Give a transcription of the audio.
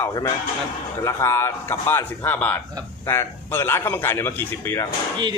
ใช่ไหม ครับ แต่ราคากลับบ้าน 15 บาท ครับ แต่เปิดร้านข้าวมันไก่เนี่ยมากี่สิบปีแล้ว